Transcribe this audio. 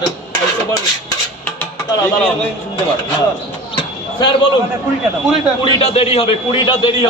দাঁড়াও, দাঁড়াও। শুনতে পারো। স্যার বলুন। 20টা দেরি হবে, 20টা দেরি।